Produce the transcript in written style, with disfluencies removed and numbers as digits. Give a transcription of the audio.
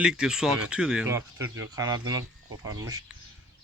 Diyor, su akıtıyor diyor. Su akıtır diyor. Kanadını koparmış.